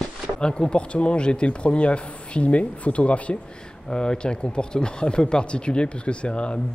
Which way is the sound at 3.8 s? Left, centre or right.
Left.